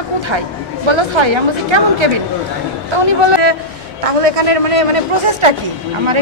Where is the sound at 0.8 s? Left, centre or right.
Right.